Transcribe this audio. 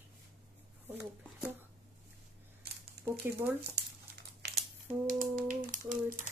Pokéball.